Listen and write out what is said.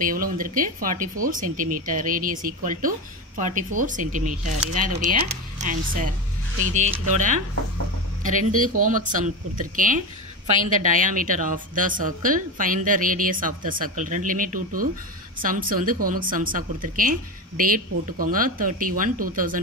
எவ்வளோ வந்திருக்கு? 44 centimetre. Radius equal to 44 centimetre. இதான் இதோடைய ஆன்சர். இப்போ இதோட ரெண்டு ஹோம்ஒர்க் சம் கொடுத்துருக்கேன். Find the diameter of the circle, find the radius of the circle. ரெண்டுலேயுமே two two sums வந்து ஹோம்ஒர்க் சம்ஸாக கொடுத்துருக்கேன். டேட் போட்டுக்கோங்க, 31 2000.